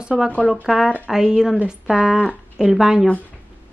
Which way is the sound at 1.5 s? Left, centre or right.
Right.